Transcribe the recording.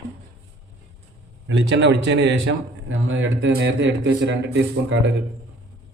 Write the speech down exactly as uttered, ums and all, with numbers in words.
വെളിച്ചെണ്ണ ഒഴിച്ചതിന് ശേഷം നമ്മൾ എടുത്ത് നേരത്തെ എടുത്ത് വെച്ച രണ്ട് ടീസ്പൂൺ കടുക്.